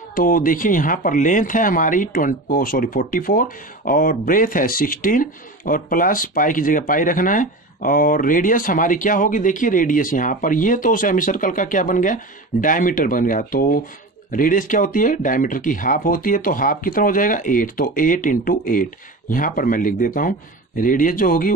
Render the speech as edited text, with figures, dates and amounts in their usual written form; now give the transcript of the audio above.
तो देखिए यहाँ पर लेंथ है हमारी 44 और ब्रेथ है 16 और प्लस पाई की जगह पाई रखना है। और रेडियस हमारी क्या होगी, देखिए रेडियस यहाँ पर ये तो सेमी सर्कल का क्या बन गया, डायमीटर बन गया। तो रेडियस क्या होती है, डायमीटर की हाफ होती है, तो हाफ कितना हो जाएगा 8, तो 8 इंटू 8 यहाँ पर मैं लिख देता हूँ। रेडियस जो होगी।